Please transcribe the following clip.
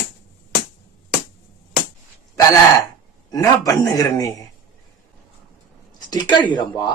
தல, என்ன பண்ணுகிற நீ? ஸ்டிக் அடிக்கிறம்பா.